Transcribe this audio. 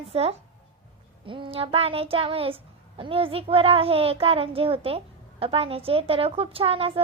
पाण्याच्या म्हणजे म्युझिकवर आहे कारंजे होते पाण्याचे. तर खूप छान असं.